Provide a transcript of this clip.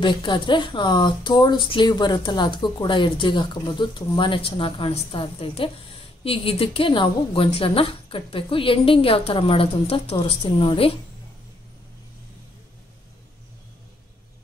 ಬೇಕಾದರೆ ತೋಳು ಸ್ಲೀವ್ ಬರುತ್ತಲ್ಲ, ಅದಕ್ಕೂ ಕೂಡ ಎಡ್ಜಿಗೆ ಹಾಕೊಬೋದು, ತುಂಬಾ ಚೆನ್ನಾಗಿ ಕಾಣಿಸ್ತಾ ಇರ್ತೈತೆ. ಈಗ ಇದಕ್ಕೆ ನಾವು ಗೊಂಚಲನ್ನು ಕಟ್ಟಬೇಕು. ಎಂಡಿಂಗ್ ಯಾವ ಥರ ಮಾಡೋದು ಅಂತ ತೋರಿಸ್ತೀನಿ ನೋಡಿ.